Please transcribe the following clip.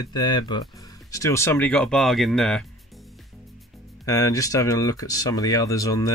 There, but still somebody got a bargain there. And just having a look at some of the others on there.